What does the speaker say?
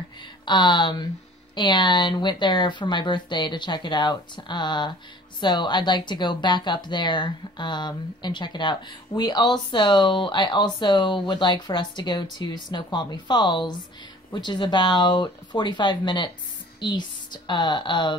And went there for my birthday to check it out. So I'd like to go back up there and check it out. I also would like for us to go to Snoqualmie Falls, which is about 45 minutes east of